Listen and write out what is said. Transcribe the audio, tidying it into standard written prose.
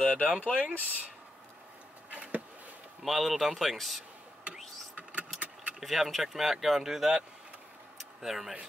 The dumplings. My little dumplings. If you haven't checked them out, go and do that. They're amazing.